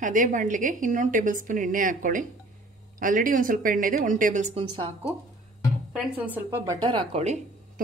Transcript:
ಅದೇ ಬಾಣಲಿಗೆ ಇನ್ನೊಂದು table spoon ಎಣ್ಣೆ ಹಾಕ್ಕೊಳ್ಳಿ. ಆಲ್ರೆಡಿ ಒಂದು ಸ್ವಲ್ಪ ಎಣ್ಣೆ ಇದೆ, 1 ಟೇಬಲ್ ಸ್ಪೂನ್ ಸಾಕು. ಫ್ರೆಂಡ್ಸ್, ಒಂದು ಸ್ವಲ್ಪ ಬಟರ್ ಹಾಕ್ಕೊಳ್ಳಿ.